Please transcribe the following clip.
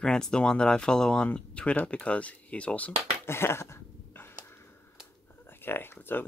Grant's the one that I follow on Twitter because he's awesome. Okay, let's open.